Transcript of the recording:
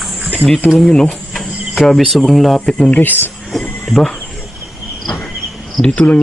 Dito lang yun, oh. Grabe, sobrang lapit nun, guys. Diba? Dito lang.